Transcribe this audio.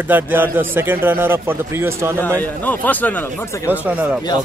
That they are the second runner-up for the previous tournament. Yeah. No, first runner-up, not second. First runner-up. Yeah.